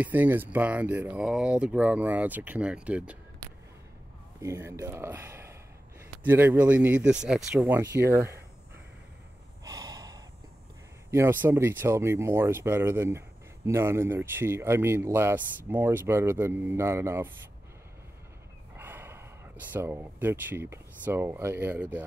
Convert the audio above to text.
Everything is bonded. All the ground rods are connected. And did I really need this extra one here? You know, somebody told me more is better than none and they're cheap. I mean, less. More is better than not enough. So they're cheap. So I added that.